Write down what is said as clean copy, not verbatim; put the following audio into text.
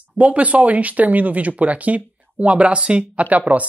Bom, pessoal, a gente termina o vídeo por aqui. Um abraço e até a próxima.